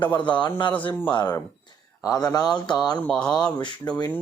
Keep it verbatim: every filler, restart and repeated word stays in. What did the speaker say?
கொண்டவர்தான் நரசிம்மர். அதனால் தான் மகாவிஷ்ணுவின்.